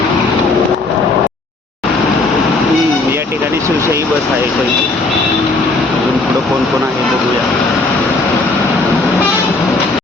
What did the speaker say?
या ठिकाणी शिवशाही बस आहे पहिली. अजून पुढं कोण कोण आहे बघूया.